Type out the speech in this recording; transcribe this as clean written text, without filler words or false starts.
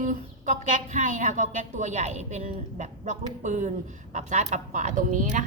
ก๊อกแก๊กให้นะคะก๊อกแก๊กตัวใหญ่เป็นแบบบล็อกลูกปืน ปรับซ้ายปรับขวาตรงนี้นะคะ